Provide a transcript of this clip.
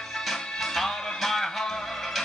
Out of my heart.